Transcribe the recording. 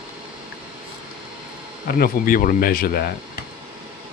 I don't know if we'll be able to measure that.